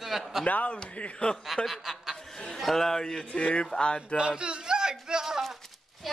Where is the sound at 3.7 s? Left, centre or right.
Left.